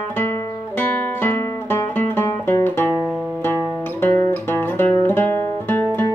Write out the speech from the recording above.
(no speech)